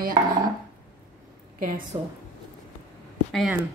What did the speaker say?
Ng keso. Ayan.